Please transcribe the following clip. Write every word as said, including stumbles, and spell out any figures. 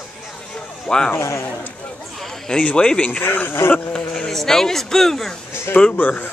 Wow. And he's waving. And his name is Boomer. Boomer.